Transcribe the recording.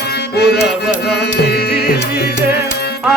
ಪುರವನ ಬಿಡಿಸಿದೆ.